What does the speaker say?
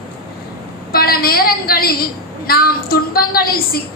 பல நேரங்களில் நாம் துன்பங்களில் சிக்கி.